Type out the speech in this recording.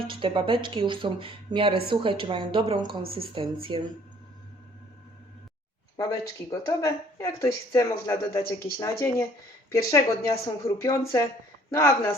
Czy te babeczki już są w miarę suche, czy mają dobrą konsystencję. Babeczki gotowe. Jak ktoś chce, można dodać jakieś nadzienie. Pierwszego dnia są chrupiące, no a w